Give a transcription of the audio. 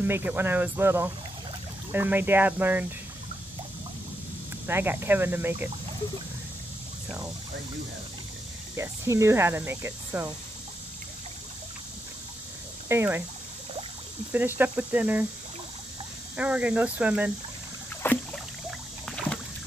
Make it when I was little, and then my dad learned, and I got Kevin to make it. So I knew how to make it. Yes, he knew how to make it. So anyway, we finished up with dinner, and we're gonna go swimming.